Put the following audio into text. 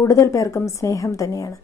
കൂടുതൽ പേർക്കും സ്നേഹം തന്നെയാണ്.